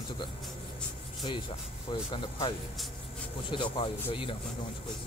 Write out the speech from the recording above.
这个吹一下，会干得快一点。不吹的话，有个1-2分钟会自。